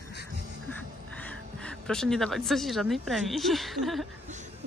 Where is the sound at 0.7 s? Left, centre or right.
Centre.